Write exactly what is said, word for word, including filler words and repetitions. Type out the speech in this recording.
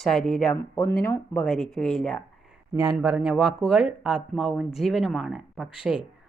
ശരീരം ഒന്നിനും ഉപകരിക്കുകയില്ല. ഞാൻ പറഞ്ഞ വാക്കുകൾ ആത്മാവും ജീവനുമാണ്. പക്ഷേ